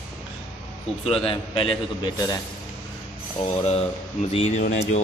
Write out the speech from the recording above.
खूबसूरत हैं, पहले से तो बेहतर है। और मज़ीद इन्होंने जो।